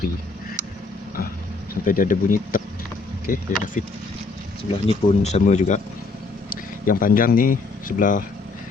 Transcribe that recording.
Sampai dia ada bunyi tek. Okey, dia dah fit. Sebelah ni pun sama juga. Yang panjang ni sebelah.